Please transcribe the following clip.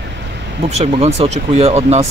Bóg Wszechmogący oczekuje od nas